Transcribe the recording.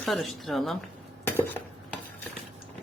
Karıştıralım.